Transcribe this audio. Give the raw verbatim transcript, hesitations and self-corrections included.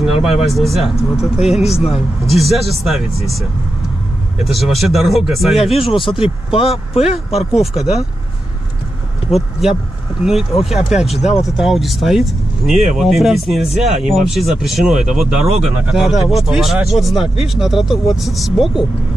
Normalerweise нельзя. Вот это я не знаю. Нельзя же ставить здесь. Это же вообще дорога. Ну, я вижу, вот смотри, по П парковка, да? Вот я, ну, окей, опять же, да, вот это Audi стоит. Не, вот им прям, здесь нельзя, им он... вообще запрещено. Это вот дорога, на которой ты да, да, вот видишь, вот знак, видишь, на тротуар, вот сбоку.